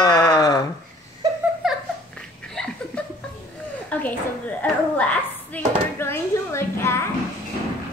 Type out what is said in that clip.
Okay, so the last thing we're going to look at.